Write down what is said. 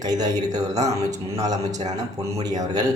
கைதாகி இருக்கிறவர் தான் முன்னாள் அமைச்சரான பொன்முடி அவர்கள்.